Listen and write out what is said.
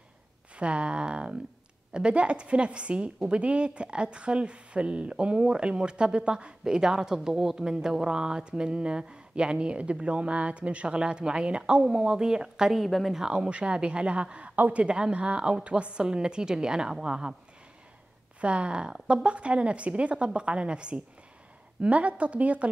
فبدأت في نفسي وبديت أدخل في الأمور المرتبطة بإدارة الضغوط، من دورات، من يعني دبلومات، من شغلات معينة أو مواضيع قريبة منها أو مشابهة لها أو تدعمها أو توصل للنتيجة اللي أنا أبغاها. فطبقت على نفسي، بديت أطبق على نفسي. مع التطبيق.